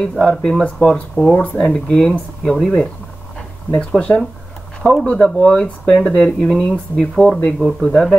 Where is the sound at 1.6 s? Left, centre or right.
Centre.